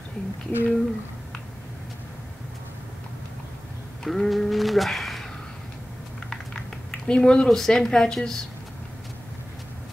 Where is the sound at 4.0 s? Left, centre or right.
Centre.